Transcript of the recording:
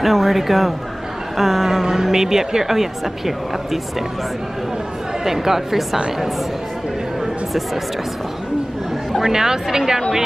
Know where to go. Maybe up here. Oh yes, up here, up these stairs. Thank God for signs. This is so stressful. We're now sitting down waiting.